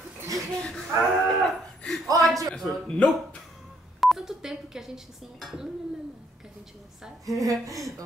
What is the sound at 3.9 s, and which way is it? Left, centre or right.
Speech, centre.